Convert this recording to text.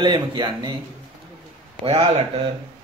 වෙලේම කියන්නේ ඔයාලට.